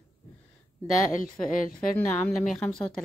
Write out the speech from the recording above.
ده الفرن عاملة 135.